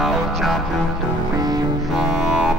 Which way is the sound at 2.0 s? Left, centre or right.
Centre.